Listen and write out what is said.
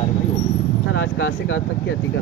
कार्रवाई होगी। सर, आज कहाँ से कहाँ तक की अतिक्रमण?